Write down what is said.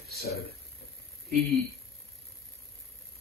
So he.